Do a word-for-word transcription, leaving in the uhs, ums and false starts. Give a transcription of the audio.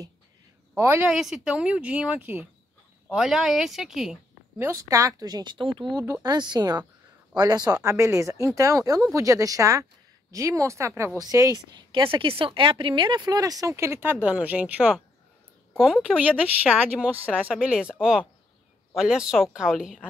Olha esse tão miudinho aqui. Olha esse aqui. Meus cactos, gente, estão tudo assim, ó. Olha só a beleza. Então, eu não podia deixar de mostrar pra vocês que essa aqui são, é a primeira floração que ele tá dando, gente, ó. Como que eu ia deixar de mostrar essa beleza? Ó, olha só o caule.